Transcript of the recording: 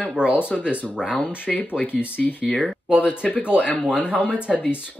Were also this round shape like you see here, while the typical M1 helmets had these